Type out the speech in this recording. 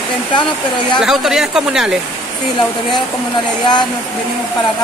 Temprano, pero ya... Las autoridades comunales. Sí, las autoridades comunales ya nos venimos para acá.